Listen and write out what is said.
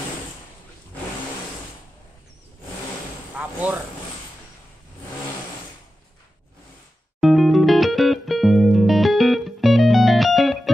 Kapur.